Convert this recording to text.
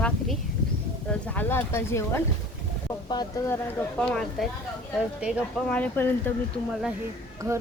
भाकरी. तर झालं आता जेवण. पप्पा आता जरा गप्पा मारतायत, तर ते गप्पा मारेपर्यंत मी तुम्हाला हे घर.